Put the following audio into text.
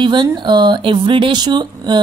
Everyone everyday should.